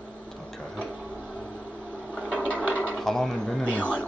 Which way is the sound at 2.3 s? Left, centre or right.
Centre.